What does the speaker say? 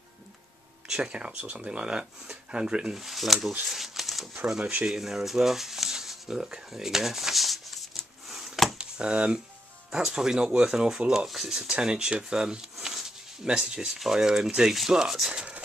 Checkouts or something like that. Handwritten labels. Got a promo sheet in there as well. Look, there you go. That's probably not worth an awful lot because it's a 10-inch of messages by OMD, but